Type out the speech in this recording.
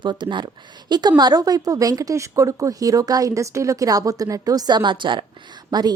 పోతున్నారు. ఇక మరోవైపు వెంకటేష్ కొడుకు హీరోగా ఇండస్ట్రీలోకి రాబోతున్నట్టు సమాచారం. మరి.